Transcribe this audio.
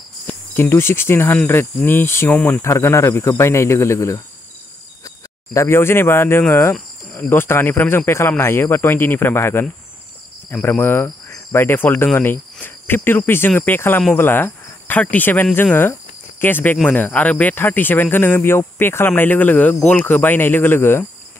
खिन्थु 1600नि सिङाव मोनथारगोन आरो बेखौ बायनाय लोगो लोगो। दा बेयाव जेनेबा जोङो 10 थाखानिफ्राय जों पे खालामनो हायो बा 20निफ्रायबो हागोन। ओमफ्राय बाय डिफल्ट दोङो नै 50 रुपिस जोङो पे खालामोब्ला 37 जोङो केसबेक मोनो। आरो बे 37खौ नोङो बेयाव पे खालामनाय लोगो लोगो, गलखौ बायनाय लोगो लोगो।